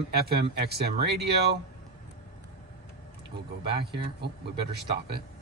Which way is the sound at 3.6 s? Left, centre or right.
Centre.